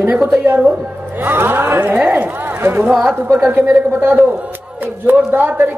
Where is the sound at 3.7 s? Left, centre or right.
Right.